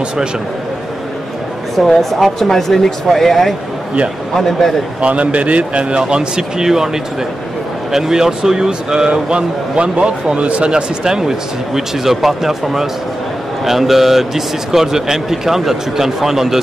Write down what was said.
Demonstration. So it's optimized Linux for AI? Yeah. On embedded. On embedded and on CPU only today. And we also use one board from the Sanaya system, which is a partner from us. And this is called the MPCAM that you can find on the